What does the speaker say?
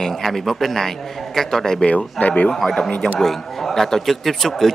2021 đến nay, các tổ đại biểu, đại biểu Hội đồng Nhân dân huyện đã tổ chức tiếp xúc cử.